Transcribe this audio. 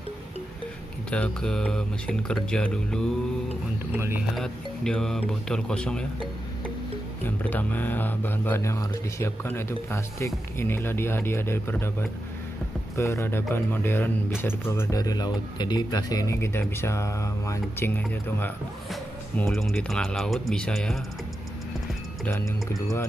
Kita ke mesin kerja dulu untuk melihat dia botol kosong ya. Yang pertama, bahan-bahan yang harus disiapkan yaitu plastik. Inilah dia hadiah dari peradaban modern, bisa diperoleh dari laut. Jadi plastik ini kita bisa mancing aja tuh, nggak mulung di tengah laut bisa ya. Dan yang kedua.